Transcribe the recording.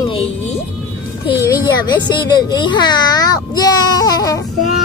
Nghỉ thì bây giờ bé Si được đi học. Yeah.